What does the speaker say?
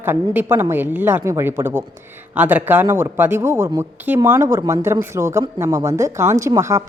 கண்டிப்பாக நம்ம எல்லாருமே வழிபடுவோம். அதற்கான ஒரு பதிவு, ஒரு முக்கியமான ஒரு மந்திரம் ஸ்லோகம் நம்ம வந்து காஞ்சி மகா.